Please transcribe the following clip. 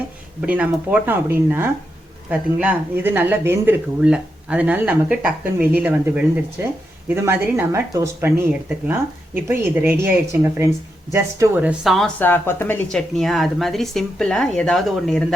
இப்படி நம்ம போட்டோம் அப்படின்னா பார்த்தீங்களா, இது நல்லா வெந்திருக்கு உள்ள, அதனால நமக்கு டக்குன்னு வெளியில் வந்து விழுந்துருச்சு. இது மாதிரி நம்ம டோஸ்ட் பண்ணி எடுத்துக்கலாம். இப்போ இது ரெடி ஆயிடுச்சுங்க ஃப்ரெண்ட்ஸ். ஜஸ்ட் ஒரு சாஸா, கொத்தமல்லி சட்னியா, அது மாதிரி சிம்பிளாக ஏதாவது ஒன்று இருந்தால்.